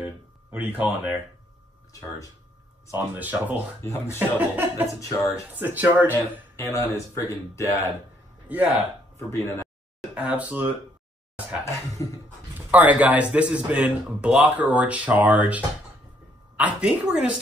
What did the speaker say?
What are you calling there? Charge. It's on the shovel. Yeah, on the shovel. That's a charge. It's a charge. And on his freaking dad. Yeah. For being an absolute asshat. All right, guys, this has been Blocker or Charge. I think we're going to